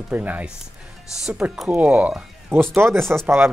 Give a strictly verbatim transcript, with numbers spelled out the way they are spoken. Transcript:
Super nice. Super cool. Gostou dessas palavras?